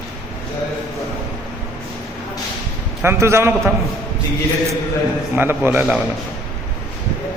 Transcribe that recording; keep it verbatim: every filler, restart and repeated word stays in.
थांब, तू जाऊ नको, थांब, मला बोलायला लावायला.